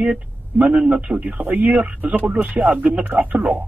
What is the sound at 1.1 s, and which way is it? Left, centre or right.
Speech, right.